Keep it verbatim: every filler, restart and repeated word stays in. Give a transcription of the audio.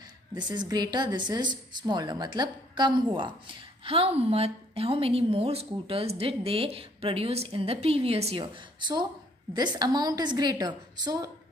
This is greater, this is smaller, मतलब कम हुआ. How much, how many more scooters did they produce in the previous year? So this amount is greater. So